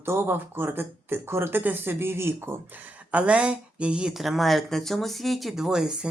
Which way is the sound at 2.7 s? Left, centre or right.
Right.